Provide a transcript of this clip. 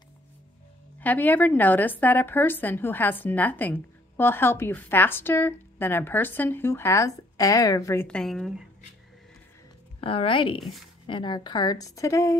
Have you ever noticed that a person who has nothing will help you faster than a person who has everything? Alrighty, and our cards today.